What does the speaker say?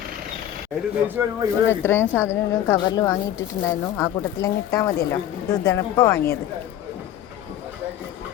ഇവിടെ ഇത്രയും സാധനങ്ങളും കവറിൽ വാങ്ങിയിട്ടിട്ടുണ്ടായിരുന്നു. ആ കൂട്ടത്തിലങ്ങ് ഇട്ടാൽ മതിയല്ലോ. ഇതാണ് ഇപ്പോൾ വാങ്ങിയത്.